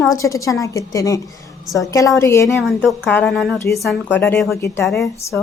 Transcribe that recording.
ಅವ್ರ ಜೊತೆ ಚೆನ್ನಾಗಿರ್ತೀನಿ. ಸೊ ಕೆಲವರು ಏನೇ ಒಂದು ಕಾರಣನೂ ರೀಸನ್ ಕೊಡದೆ ಹೋಗಿದ್ದಾರೆ. ಸೊ.